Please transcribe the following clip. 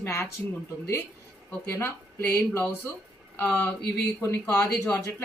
Matching ఉంటుంది, ఓకేనా? Plain blouse. ఇవి కొన్ని ఖాదీ జార్జెట్లో.